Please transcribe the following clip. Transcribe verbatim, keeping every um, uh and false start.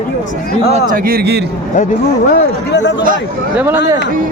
গির বাচ্চা, গির গির। দে বলেন দে।